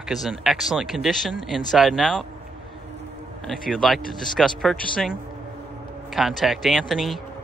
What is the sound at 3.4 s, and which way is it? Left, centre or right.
Speech, centre.